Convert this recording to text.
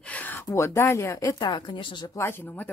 Вот, далее, это, конечно же, Platinum, это